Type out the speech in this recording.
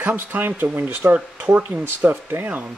Comes time to when you start torquing stuff down.